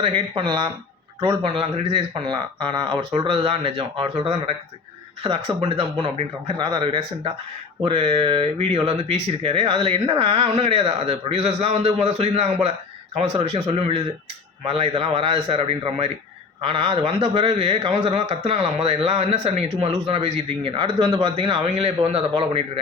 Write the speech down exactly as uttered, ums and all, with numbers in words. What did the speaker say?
Had பண்ணலாம், troll பண்ணலாம், criticise பண்ணலாம், ஆனால் அவர் சொல்கிறது தான் நிஜம், அவர் சொல்கிறது தான் நடக்குது, அதை அக்செப்ட் பண்ணி தான் போகணும் அப்படின்ற மாதிரி ராதாரவி ரீசெண்டாக ஒரு வீடியோவில் வந்து பேசியிருக்காரு. அதில் என்னன்னா ஒன்றும் கிடையாது, அது ப்ரொடியூசர்ஸ்லாம் வந்து முதல் சொல்லியிருந்தாங்க போல், கமல் சார் ஒரு விஷயம் சொல்லும் விழுது மாதிரிலாம் இதெல்லாம் வராது சார் அப்படின்ற மாதிரி. ஆனால் அது வந்த பிறகு கமல் சார்லாம் கத்துனாங்களாம் முதல், எல்லாம் என்ன சார் நீங்கள் சும்மா லூஸ் தானே பேசிட்டு இருக்கீங்க. அடுத்து வந்து பார்த்தீங்கன்னா அவங்களே இப்போ வந்து அதை ஃபாலோ பண்ணிட்டு இருக்காங்க.